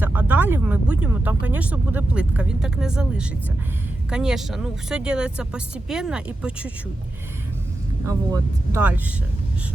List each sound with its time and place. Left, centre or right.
0.0 s a sound: centre
1.0 s speech: centre
8.0 s speech: centre